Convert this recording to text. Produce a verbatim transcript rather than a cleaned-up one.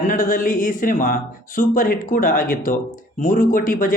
ಕನ್ನಡದಲ್ಲಿ ಈ cinema super hit ಕೂಡ ಆಗಿತ್ತು. ಮೂರು ಕೋಟಿ ಬಜೆಟ್.